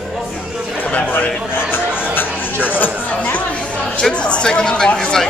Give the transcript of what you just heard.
Commemorate Jensen's taking the thing, he's like,